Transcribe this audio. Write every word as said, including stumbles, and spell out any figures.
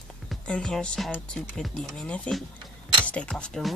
And here's how to put the minifig. Just take off the